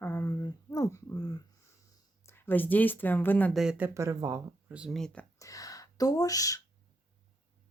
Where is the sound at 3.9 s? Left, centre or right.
Right.